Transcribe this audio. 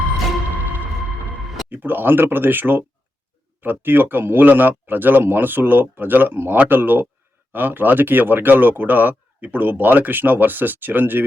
ఇప్పుడు ఆంధ్రప్రదేశ్లో ప్రతి ఒక్క మూలన ప్రజల మనసుల్లో, ప్రజల మాటల్లో, రాజకీయ వర్గాల్లో కూడా ఇప్పుడు బాలకృష్ణ వర్సెస్ చిరంజీవి.